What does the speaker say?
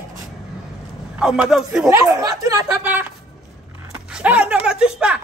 Ah, madame, s'il vous plaît. Laisse-moi, tu n'entends pas. Eh, ne me touche pas.